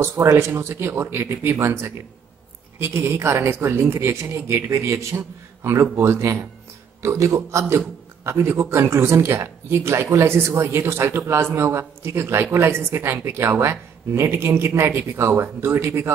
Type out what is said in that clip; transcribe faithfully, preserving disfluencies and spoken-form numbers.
Phosphorylation हो सके और एटीपी बन सके, ठीक है। यही कारण है इसको लिंक रिएक्शन या गेटवे रिएक्शन हम लोग बोलते हैं। तो देखो अब देखो अभी देखो कंक्लूजन क्या है, ये ग्लाइकोलाइसिस हुआ, ये तो साइटोप्लाज्म में होगा, ठीक है। ग्लाइकोलाइसिस के टाइम पे क्या हुआ है, नेट गेन कितना एटीपी का हुआ है, दो एटीपी का।